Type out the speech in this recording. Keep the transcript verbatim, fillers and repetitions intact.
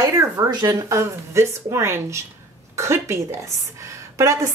Lighter version of this orange could be this, but at the